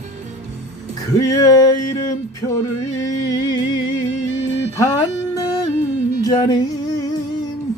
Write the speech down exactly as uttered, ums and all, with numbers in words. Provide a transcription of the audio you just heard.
그의 이름표를 받는 자는.